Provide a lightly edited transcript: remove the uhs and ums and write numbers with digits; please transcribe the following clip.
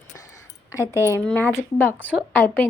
అయితే magic box అయిపోయింది.